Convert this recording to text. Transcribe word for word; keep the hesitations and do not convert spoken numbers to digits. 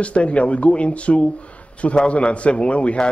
Consistently, and we go into two thousand seven when we had